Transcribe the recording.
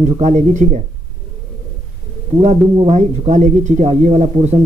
झुका लेगी, ठीक है, पूरा दुम वो भाई झुका लेगी, ठीक है। और ये वाला पोर्शन।